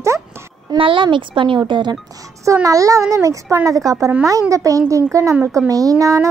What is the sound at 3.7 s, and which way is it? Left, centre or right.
A child's voice, right.